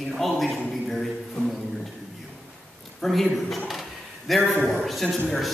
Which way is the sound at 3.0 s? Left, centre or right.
Centre.